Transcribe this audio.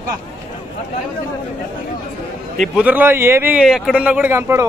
ఈ బుదురులో ఏవి ఎక్కడున్నా కూడా కనపడవు.